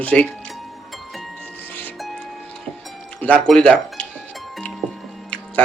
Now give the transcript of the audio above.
সেই যার কলিজা।